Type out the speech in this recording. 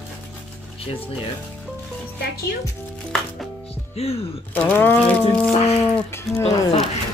شيء صغير. Statue. Okay.